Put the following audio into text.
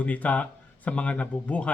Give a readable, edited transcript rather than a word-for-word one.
Gunita sa mga nabubuhay.